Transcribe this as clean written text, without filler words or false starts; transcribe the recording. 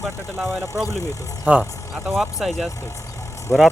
बटाटा लावायला प्रॉब्लेम येतो. आता वापसाय जास्त. बरं.